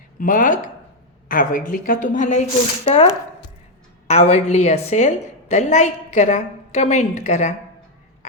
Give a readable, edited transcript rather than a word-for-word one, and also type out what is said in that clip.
मग आवडली का तुम्हाला ही गोष्ट? आवडली असेल तर लाईक करा, कमेंट करा.